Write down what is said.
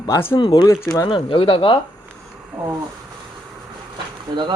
맛은 모르겠지만은 여기다가.